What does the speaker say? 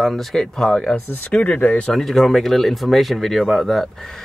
On the skate park as the scooter day, so I need to go and make a little information video about that.